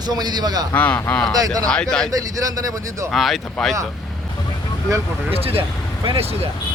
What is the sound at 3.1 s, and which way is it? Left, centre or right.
Speech, centre.